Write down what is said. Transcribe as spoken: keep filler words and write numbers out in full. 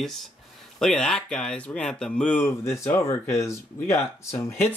Look at that, guys. We're gonna have to move this over because we got some hits.